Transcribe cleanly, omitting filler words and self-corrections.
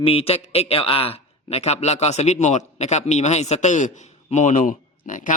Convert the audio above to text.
มีแจ็ค XLR นะครับแล้วก็สวิตช์โหมดนะครับมีมาให้สเตอริโอ mono นะครับ